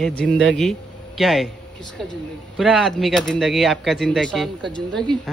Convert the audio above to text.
ये जिंदगी क्या है? किसका जिंदगी? पूरा आदमी का जिंदगी, आपका जिंदगी। इंसान का जिंदगी।